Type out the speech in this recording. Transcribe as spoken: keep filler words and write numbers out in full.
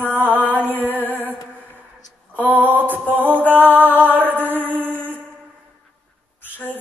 Od pogardy.